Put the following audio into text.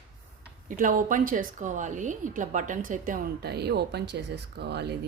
ఇట్లా ఓపెన్ చేసుకోవాలి. ఇట్లా బటన్స్ అయితే ఉంటాయి, ఓపెన్ చేసేసుకోవాలి. ఇది.